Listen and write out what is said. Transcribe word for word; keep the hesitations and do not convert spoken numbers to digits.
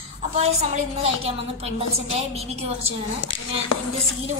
അപ്പോൾ നമ്മൾ ഇന്ന് കഴിക്കാൻ വന്ന പ്രിങ്കിൾസിന്റെ B B Q വെർഷനാണ്. അപ്പോൾ ഞാൻ ഇതിന്റെ സീല്.